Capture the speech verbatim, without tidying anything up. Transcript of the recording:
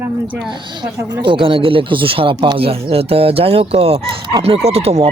যে কথাগুলো ওখানে গেলে কিছু সাড়া পাওয়া যায়। তা যাই হোক, আহ, আপনি কততম?